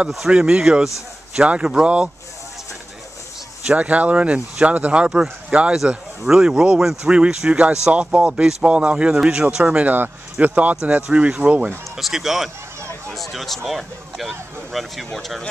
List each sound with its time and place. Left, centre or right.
0.3 s speech: centre
3.6 s speech: right
9.8 s speech: right
12.0 s speech: centre